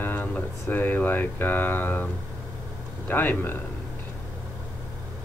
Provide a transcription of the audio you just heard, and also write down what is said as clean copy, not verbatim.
Let's say like diamond.